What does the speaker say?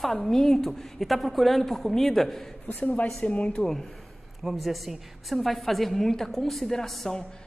Faminto e está procurando por comida, você não vai ser muito, vamos dizer assim, você não vai fazer muita consideração.